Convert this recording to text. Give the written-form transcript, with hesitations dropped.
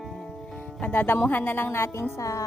Padadamuhan na lang natin sa